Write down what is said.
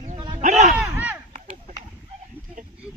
அடா.